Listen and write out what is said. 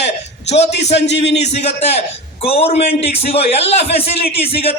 ಜ್ಯೋತಿ ಸಂಜೀವಿನಿ ಸಿಗತ್ತೆ, ಗೌರ್ಮೆಂಟಿಗೆ ಸಿಗೋ ಎಲ್ಲ ಫೆಸಿಲಿಟಿ ಸಿಗತ್ತೆ.